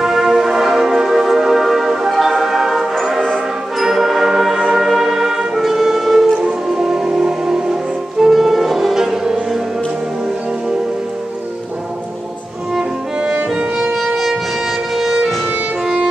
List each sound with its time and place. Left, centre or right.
0.0 s music: centre
13.2 s music: right
15.0 s music: centre